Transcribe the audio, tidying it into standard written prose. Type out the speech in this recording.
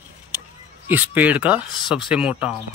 इस पेड़ का सबसे मोटा आम।